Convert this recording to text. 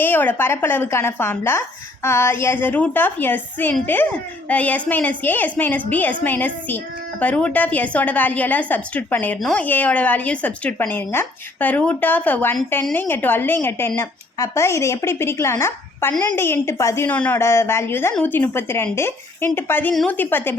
ஏயோட பரப்பளவுக்கான formula S root of S into S minus A, S minus B, S minus C. அப்போ root of எஸ்ஸோட value எல்லாம் substitute பண்ணிடணும். ஏயோட value substitute பண்ணிடுங்க. இப்போ root of 110, இங்கே 12, இங்கே 10. அப்போ இதை எப்படி பிரிக்கலாம்னா, 12 இன்ட்டு 11ஓட வேல்யூ தான் 132 இன்ட்டு 110.